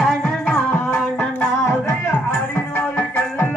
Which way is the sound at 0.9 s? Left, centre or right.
Left.